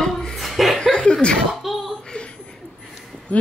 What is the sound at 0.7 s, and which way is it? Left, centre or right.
Speech, centre.